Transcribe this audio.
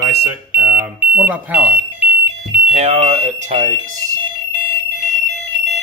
Basic. What about power? Power, it takes.